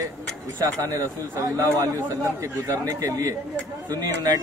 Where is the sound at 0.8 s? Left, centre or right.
Right.